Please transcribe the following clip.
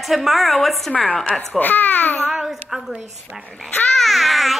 Tomorrow, what's tomorrow at school? Hi. Tomorrow's ugly sweater day. Hi.